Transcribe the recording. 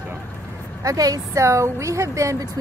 Okay, so we have been between